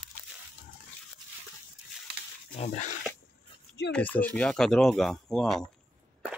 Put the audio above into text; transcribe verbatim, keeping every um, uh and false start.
Dobra. Jesteśmy. Jaka droga. Wow.